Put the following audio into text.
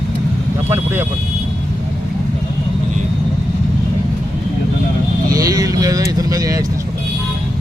చెప్పండి, ఇప్పుడే చెప్పండి. ఏ వీళ్ళ మీద, ఇతని మీద ఏ యాక్షన్ తీసుకుంటారు?